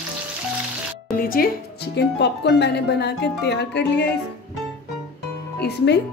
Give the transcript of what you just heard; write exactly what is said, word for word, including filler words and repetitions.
लीजिए, chicken popcorn मैंने बना के तैयार कर लिया है। इस, इसमें।